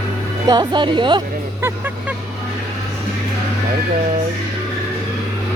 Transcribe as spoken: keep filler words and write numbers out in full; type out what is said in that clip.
Gaz arıyor. Bye bye.